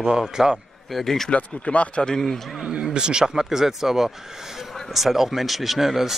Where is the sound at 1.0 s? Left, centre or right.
Centre.